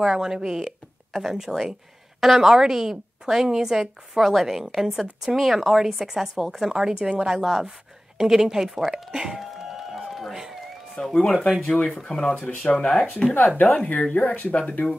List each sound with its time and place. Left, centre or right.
0.0 s a woman's voice: centre
7.4 s a woman's voice: centre
9.1 s music: centre
11.0 s speech: centre
13.7 s speech: left
14.5 s speech: left